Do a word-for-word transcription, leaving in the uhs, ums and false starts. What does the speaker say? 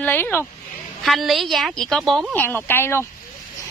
Lý luôn. Thanh lý giá chỉ có bốn ngàn một cây luôn.